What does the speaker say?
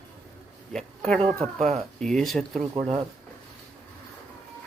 ఎక్కడో తప్ప ఏ శత్రువు కూడా.